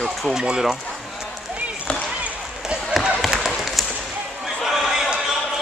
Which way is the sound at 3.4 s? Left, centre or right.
Centre.